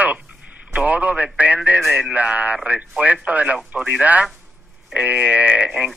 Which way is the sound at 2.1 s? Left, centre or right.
Right.